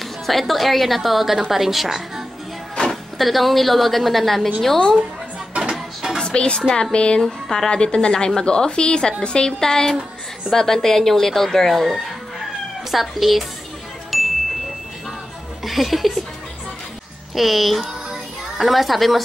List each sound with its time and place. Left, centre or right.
0.3 s a woman's voice: centre
2.7 s music: centre
3.2 s a woman's voice: centre
5.6 s music: centre
6.2 s a woman's voice: left
7.2 s a woman's voice: centre
7.7 s a woman's voice: left; by 13.5 s centre
14.1 s music: centre
15.6 s a woman's voice: centre
17.4 s a woman's voice: centre